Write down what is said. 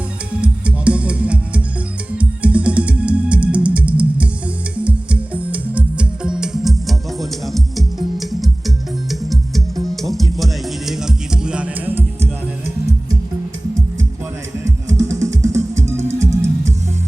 ขอบพระคุณครับ ขอบพระคุณครับ ผมกินบ่ได้กินเองครับกินเบื่อเลยนะกินเบื่อเลยนะ บ่ได้เลยครับ